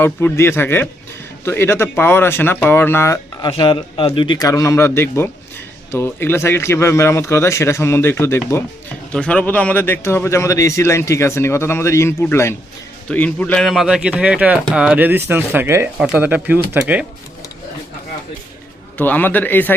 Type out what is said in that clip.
Output দিয়ে থাকে। তো এটাতে পাওয়ার আসে না। পাওয়ার না আসার দুইটি কারণ আমরা দেখব। তো এগুলো সার্কিট কীভাবে মেরামত করা যায় সেটা সম্বন্ধে একটু দেখব। তো সর্বপ্রথম আমাদের দেখতে হবে যে আমাদের এসি লাইন ঠিক আছে নাকি, অর্থাৎ আমাদের ইনপুট লাইন। তো ইনপুট লাইনের মাথায় কী থাকে, একটা রেজিস্ট্যান্স থাকে, অর্থাৎ একটা ফিউজ থাকে। তো আমাদের এই